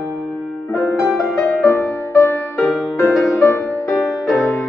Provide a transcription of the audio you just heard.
(no speech)